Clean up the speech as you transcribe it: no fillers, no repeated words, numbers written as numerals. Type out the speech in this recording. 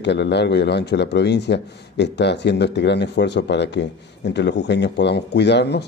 Que a lo largo y a lo ancho de la provincia está haciendo este gran esfuerzo para que entre los jujeños podamos cuidarnos.